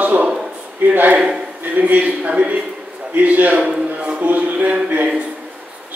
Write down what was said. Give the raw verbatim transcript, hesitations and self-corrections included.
Also, he died, leaving his family, his um, two children behind.